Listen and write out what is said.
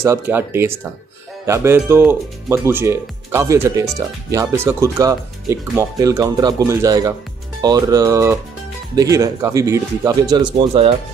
साहब क्या टेस्ट था यहाँ पे, तो मत पूछिए, काफ़ी अच्छा टेस्ट था। यहाँ पे इसका खुद का एक मॉकटेल काउंटर आपको मिल जाएगा। और देख ही रहे काफ़ी भीड़ थी, काफ़ी अच्छा रिस्पॉन्स आया।